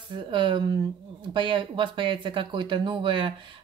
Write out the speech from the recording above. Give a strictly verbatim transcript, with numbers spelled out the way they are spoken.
Эм, у вас появится какое-то новое.